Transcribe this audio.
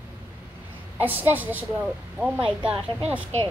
Assess this growth. Oh my gosh, I'm kind of scared.